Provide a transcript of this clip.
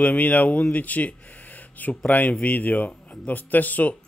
2011 su Prime Video. Lo stesso.